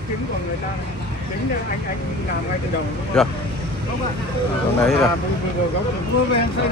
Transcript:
Chính của người ta chính là anh làm ngay từ đầu. Được. Con đấy được.